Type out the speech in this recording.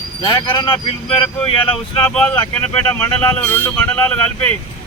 దయాకరణ పిలుపు మేరకు ఇలా హుస్నాబాద్, అక్కన్నపేట మండలాలు రెండు మండలాలు కలిపి